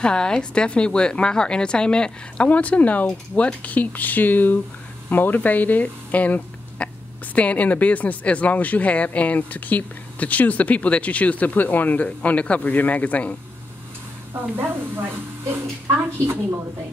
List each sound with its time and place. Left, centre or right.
0.0 s a woman's voice: centre
14.3 s speech: right